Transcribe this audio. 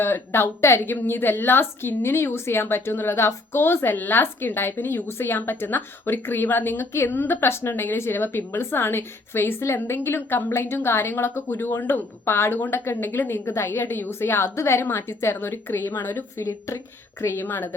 ഡൗട്ടായിരിക്കും ഇനി ഇതെല്ലാ സ്കിന്നിനും യൂസ് ചെയ്യാൻ പറ്റും എന്നുള്ളത്. അഫ്കോഴ്സ് എല്ലാ സ്കിൻ ടൈപ്പിനും യൂസ് ചെയ്യാൻ പറ്റുന്ന ഒരു ക്രീമാണ്. നിങ്ങൾക്ക് എന്ത് പ്രശ്നം ഉണ്ടെങ്കിലും ശരി, ഇപ്പോൾ പിമ്പിൾസ് ആണ്, ഫേസിൽ എന്തെങ്കിലും കംപ്ലൈൻറ്റും കാര്യങ്ങളൊക്കെ കുരുകൊണ്ടും പാടുകൊണ്ടൊക്കെ ഉണ്ടെങ്കിൽ നിങ്ങൾക്ക് ധൈര്യമായിട്ട് യൂസ് ചെയ്യാം. അതുവരെ മാറ്റി തരുന്ന ഒരു ക്രീമാണ്, ഒരു ഫിൽറ്ററിങ് ക്രീമാണിത്.